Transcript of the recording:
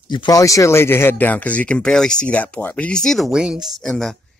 You probably should have laid your head down because you can barely see that part. But you see the wings and the.